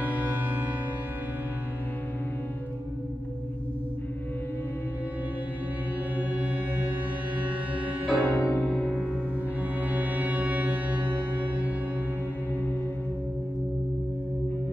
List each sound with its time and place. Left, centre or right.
0.2 s music: right
7.7 s music: right
8.1 s music: left
8.4 s music: left
8.6 s music: centre
9.9 s music: right